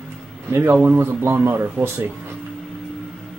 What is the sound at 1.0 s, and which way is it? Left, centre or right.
Speech, right.